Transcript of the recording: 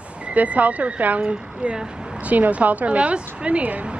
This halter found. Yeah. Chino's halter. Oh, that was Finian.